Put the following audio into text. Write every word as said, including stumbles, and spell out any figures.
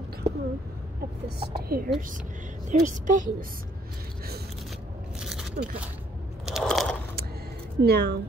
Come up the stairs. There's space. Okay. Now,